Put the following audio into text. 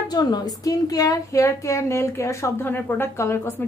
জন্য skin care, hair care, nail care সব ধরনের প্রোডাক্ট কালার।